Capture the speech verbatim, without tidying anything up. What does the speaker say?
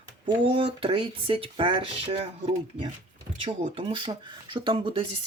По тридцять перше грудня. Чого? Тому що що там буде зі